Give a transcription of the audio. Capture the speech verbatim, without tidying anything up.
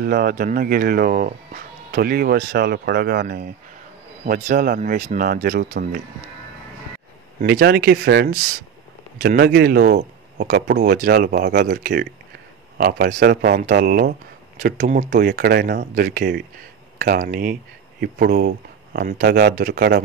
జిల్లా జొన్నగిరిలో తొలి వర్షాలు పడగానే వజ్రాల అన్వేషణ జరుగుతుంది. నిజానికి ఫ్రెండ్స్, జొన్నగిరిలో ఒకప్పుడు వజ్రాలు బాగా దొరికేవి. ఆ పరిసర ప్రాంతాల్లో చుట్టుముట్టు ఎక్కడైనా దొరికేవి. కానీ ఇప్పుడు అంతగా దొరకడం.